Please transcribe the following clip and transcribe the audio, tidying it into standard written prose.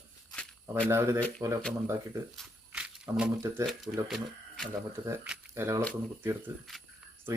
അപ്പോൾ എല്ലാവരും ഇതേപോലെയൊക്കെ ഒന്ന് ഉണ്ടാക്കിയിട്ട് നമ്മളെ മുറ്റത്തെ പുല്ലൊക്കെ ഒന്ന്, അല്ല മുറ്റത്തെ ഇലകളൊക്കെ ഒന്ന് കുത്തിയെടുത്ത് സ്ത്രീ.